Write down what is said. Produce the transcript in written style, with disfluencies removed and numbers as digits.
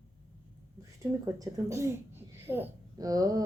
দুষ্টুমি করছো তুমি? ও।